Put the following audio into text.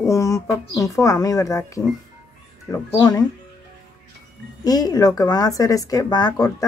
Un foami, ¿verdad? Aquí lo ponen y lo que van a hacer es que van a cortar.